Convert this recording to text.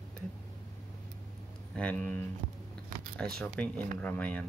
And I shopping in Ramayana.